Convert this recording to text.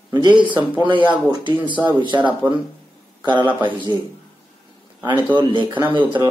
म्हणजे संपूर्ण या गोष्टींचा विचार आपण करायला पाहिजे आणि तो लेखनामध्ये उतरायला.